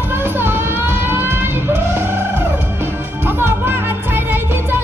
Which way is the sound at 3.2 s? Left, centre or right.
Right.